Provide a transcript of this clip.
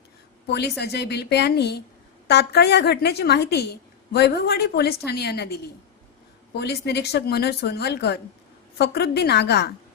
Police Ajay bill pay यांनी तात्काळ या घटनेची माहिती वैभववाडी पोलीस ठाणे यांना दिली. पोलीस निरीक्षक मनोज सोनवलकर, फकरुद्दीन आगा.